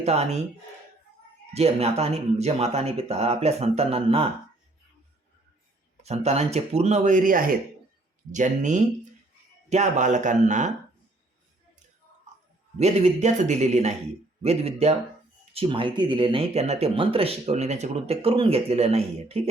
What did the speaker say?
आणि जे माता आणि पिता आपल्या संतानांचे पूर्ण वैरी आहेत, ज्यांनी त्या बालकांना वेदविद्याच दिलेली नाही, वेदविद्याची माहिती दिलेली नाही, त्यांना ते मंत्र शिकवले नाही, त्यांच्याकडून ते करून घेतलेलं नाही आहे. ठीक आहे.